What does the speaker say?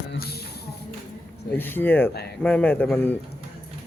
ไอ้เชี่ยไม่แต่มัน